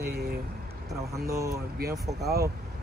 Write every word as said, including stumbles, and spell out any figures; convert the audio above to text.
Eh, trabajando bien enfocado.